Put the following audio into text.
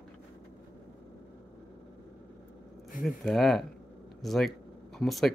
Look at that. It's like almost like